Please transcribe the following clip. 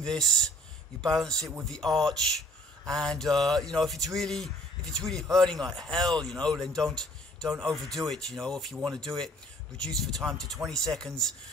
This, you balance it with the arch, and you know, if it's really hurting like hell, you know, then don't overdo it. You know, if you want to do it, reduce the time to 20 seconds.